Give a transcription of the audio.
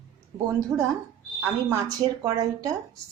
বন্ধুরা, আমি মাছের কড়াইটা